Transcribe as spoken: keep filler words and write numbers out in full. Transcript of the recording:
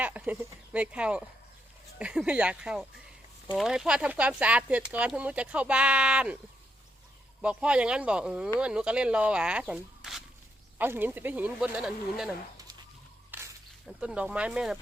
ไม่เข้า ไม่อยากเข้า โอ้ให้พ่อทำความสะอาดเสร็จก่อนถึงหนูจะเข้าบ้าน บอกพ่ออย่างนั้นบอกเออหนูก็เล่นรอหวะสัน เอาหินสิไปหินบนนั้นน่ะหินนั่นน่ะ ต้นดอกไม้แม่น่ะ。